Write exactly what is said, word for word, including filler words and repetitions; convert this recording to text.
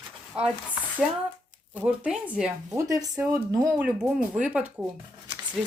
А ця гортензія буде все одно у будь-якому випадку.